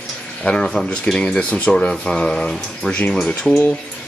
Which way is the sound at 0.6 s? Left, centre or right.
Centre.